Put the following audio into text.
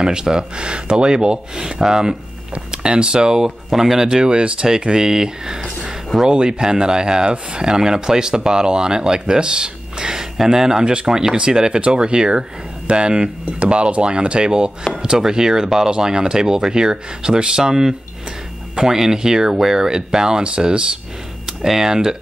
Damage the label. And so what I'm going to do is take the Rollei pen that I have, and I'm going to place the bottle on it like this. And then I'm just going, you can see that if it's over here, then the bottle's lying on the table. If it's over here, the bottle's lying on the table over here. So there's some point in here where it balances. And